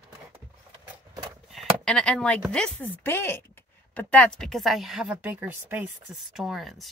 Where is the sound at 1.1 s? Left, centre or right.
Centre.